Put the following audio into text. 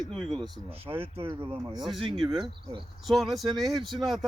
Uygulasınlar. Şahit uygulama yapsın. Sizin gibi. Evet. Sonra seneye hepsini atar.